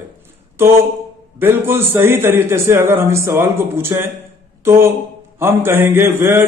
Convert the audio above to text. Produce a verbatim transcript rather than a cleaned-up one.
तो बिल्कुल सही तरीके से अगर हम इस सवाल को पूछें तो हम कहेंगे, वेयर।